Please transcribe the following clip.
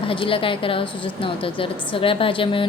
भाजीला काय करावं सुचत नव्हतं, तर सगळ्या भाज्या मिळून.